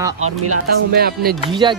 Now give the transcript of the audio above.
और मिलाता हूँ मैं अपने जीजा।